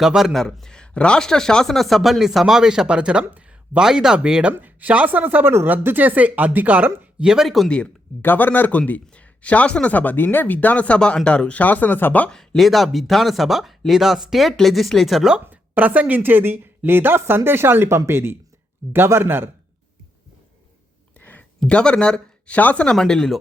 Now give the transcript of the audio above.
Governor. రాష్ట్ర శాసనసభల్ని సమావేశపరచడం, వాయిదా వేయడం, శాసనసభను రద్దు చేసే అధికారం ఎవరికి ఉంది? గవర్నర్కుంది. శాసనసభ, దీన్నే విధానసభ అంటారు. శాసనసభ లేదా విధానసభ లేదా స్టేట్ లెజిస్లేచర్లో ప్రసంగించేది లేదా సందేశాల్ని పంపేది గవర్నర్. గవర్నర్ శాసన మండలిలో.